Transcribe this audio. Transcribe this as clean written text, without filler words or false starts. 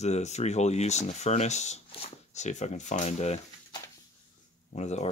The 3-hole use in the furnace. See if I can find one of the